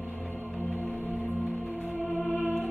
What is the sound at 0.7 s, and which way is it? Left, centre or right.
Music, right.